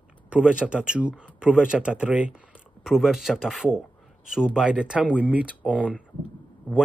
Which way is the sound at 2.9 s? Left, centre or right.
Centre.